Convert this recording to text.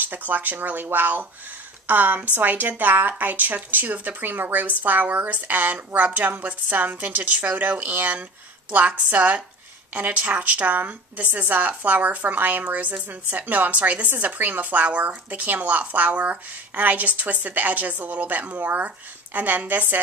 The collection really well. So I did that. I took two of the Prima Rose flowers and rubbed them with some Vintage Photo and black soot and attached them. This is a flower from I Am Roses, and so, no, I'm sorry, this is a Prima flower, the Camelot flower, and I just twisted the edges a little bit more. And then this